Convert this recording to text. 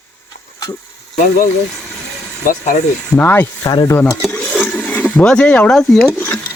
बस बस बस बस, खारट होईल. नाही, खारट होणार. बस, हे एवढाच ये.